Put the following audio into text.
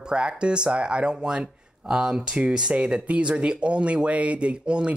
Practice. I don't want to say that these are the only way, the only